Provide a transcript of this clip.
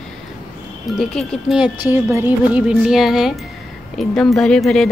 देखिए कितनी अच्छी भरी भरी भिंडियाँ हैं, एकदम भरे भरे।